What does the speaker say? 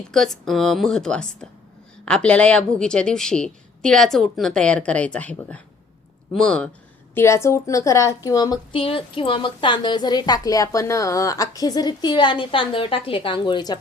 तितकंच महत्त्व असतं. आपल्याला या भोगीच्या दिवशी तिळाचं उटणं तयार करायचं आहे बघा. मग तिळाचं उटणं करा किंवा मग तीळ किंवा मग तांदूळ जरी टाकले आपण, अख्खे जरी तीळ आणि तांदूळ टाकले का आंघोळीच्या.